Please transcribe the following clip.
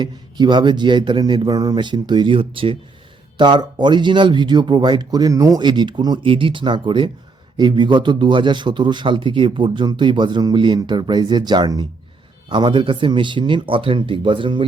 কিভাবে জিআই তারের নেট বানানোর মেশিন তৈরি হচ্ছে, তার original video provide করে, নো এডিট, কোনো এডিট না করে এই বিগত 2017 সাল থেকে এ পর্যন্ত এই বজরংবলী এন্টারপ্রাইজের জার্নি। আমাদের কাছে মেশিন নিন অথেন্টিক বজরংবলী।